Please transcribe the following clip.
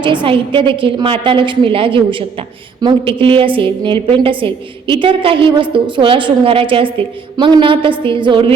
साहित्य देखील माता लक्ष्मीला घेऊ शकता. मग टिकली असेल, नेलपेंट असेल, इतर काही वस्तू 16 शृंगाराचे असतील, मग नथ असतील, जोडवी.